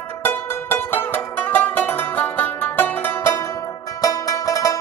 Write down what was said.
(no speech)